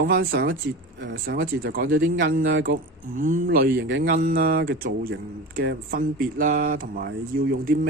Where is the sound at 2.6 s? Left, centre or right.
Right.